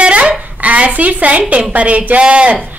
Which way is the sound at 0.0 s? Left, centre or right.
Right.